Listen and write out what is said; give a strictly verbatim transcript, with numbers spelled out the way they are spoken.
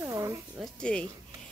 So let's see.